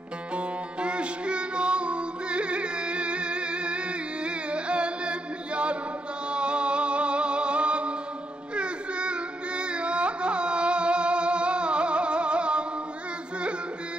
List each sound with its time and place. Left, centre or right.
0.4 s music: right
8.5 s carnatic music: right